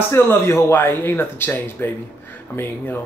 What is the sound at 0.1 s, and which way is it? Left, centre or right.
Speech, left.